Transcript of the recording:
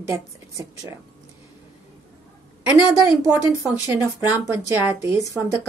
Deaths, etc. Another important function of Gram Panchayat is from the